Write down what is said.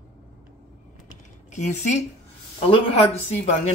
Can you see? A little bit hard to see, but I'm going